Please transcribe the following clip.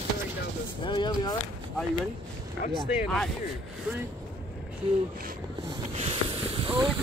Yeah, we are. Are you ready? I'm staying up here. 3, 2, 1.